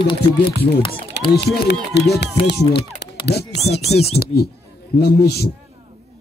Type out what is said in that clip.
That you get roads, ensuring you get fresh water. That is success to me. La mwisho.